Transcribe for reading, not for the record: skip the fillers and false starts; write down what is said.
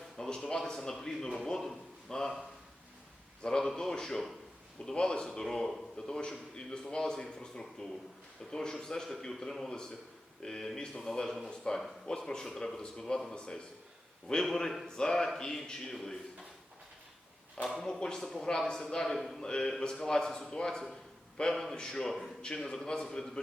Налаштуватися на плідну роботу заради того, щоб будувалися дороги, для того, щоб інвестувалася інфраструктура, для того, щоб все ж таки утримувалося місто в належному стані. Ось про що треба дискутувати на сесії. Вибори закінчились. А кому хочеться погратися далі в ескалації ситуації, впевнений, що чинне законодавство передбачає.